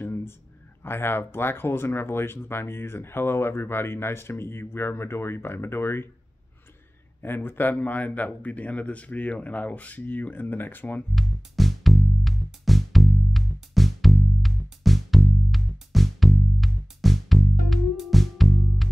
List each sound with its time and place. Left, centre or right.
0.0 s a sound: left
0.8 s speech: left
7.2 s a man's voice: left
11.1 s music: centre